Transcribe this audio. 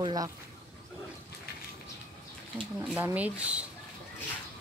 Bulak. Damage.